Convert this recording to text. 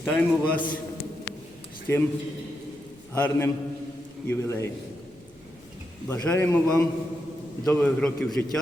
Вітаємо вас з тим гарним ювілеєм. Бажаємо вам довгих років життя.